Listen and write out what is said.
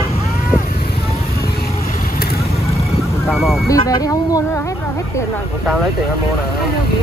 Cam không? Đi về đi, không mua nữa, hết tiền rồi. Cam lấy tiền anh mua nè.